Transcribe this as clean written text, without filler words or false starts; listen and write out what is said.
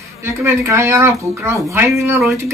एक में दिखाई यार फूक रहा हूँ भाई बिना रोहित।